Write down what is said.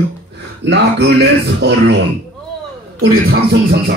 나그네 서론 우리 당송선사.